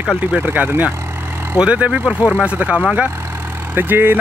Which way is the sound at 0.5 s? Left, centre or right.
Right.